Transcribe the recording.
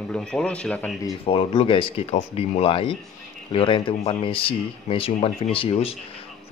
Belum follow silahkan di follow dulu guys. Kick off dimulai. Llorente umpan Messi, Messi umpan Vinicius.